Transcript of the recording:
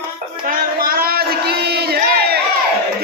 Maharaj key Jai.